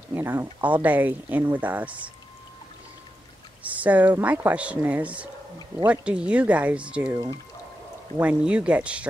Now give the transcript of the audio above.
you know, all day in with us. So my question is, what do you guys do when you get stressed?